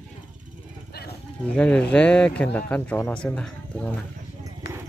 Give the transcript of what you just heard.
Gì cái rẻ khen là căn chó nó xem nào tụi nó này.